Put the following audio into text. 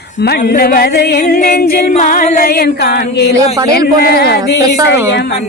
மன்னுவது என் நெஞ்சில் மாலையன் காண்கிறேன். படையல் போடுங்க, பிரசாதம்.